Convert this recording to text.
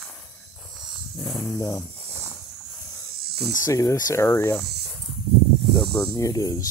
And you can see this area, the Bermudas.